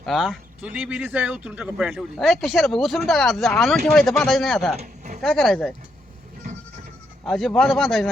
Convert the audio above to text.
हा. चुली बिली सगळ्या उचलून टाका, पळ्या ठेवली. अय, कशाला उचलून टाका, आणून ठेवायचं, बांधायचं नाही. आता काय करायचं आहे? अजिबात बांधायचं नाही.